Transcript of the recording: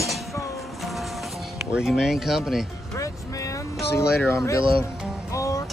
We're a humane company. We'll see you later, armadillo.